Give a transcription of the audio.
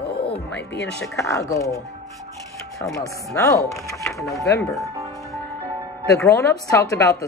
Oh, might be in Chicago. Talking about snow in November. The grown-ups talked about the